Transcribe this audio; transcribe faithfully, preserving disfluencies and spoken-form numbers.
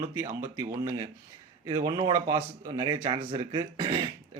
முந்நூற்றி ஐம்பத்தி ஒன்றுங்க. இது ஒன்றோட பாஸ் நிறைய சான்சஸ் இருக்குது.